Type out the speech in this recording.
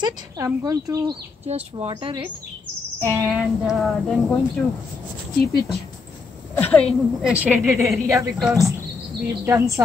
It. I'm going to just water it and then going to keep it in a shaded area because we've done some.